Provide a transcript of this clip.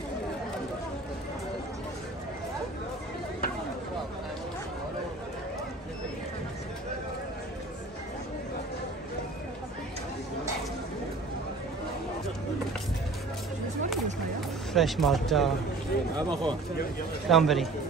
Fresh Malta cranberry.